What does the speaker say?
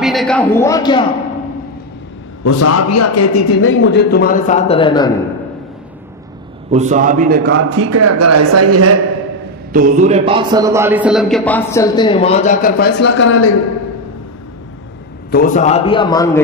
ने कहा हुआ क्या? वो सहाबिया कहती थी नहीं मुझे तुम्हारे साथ रहना नहीं। उस सहाबी ने कहा ठीक है, अगर ऐसा ही है तो हुजूर पाक सल्लल्लाहु अलैहि वसल्लम के पास चलते हैं, वहां जाकर फैसला करा लेंगे। तो सहाबिया मान गई।